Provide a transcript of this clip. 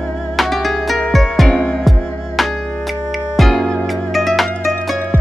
(no speech)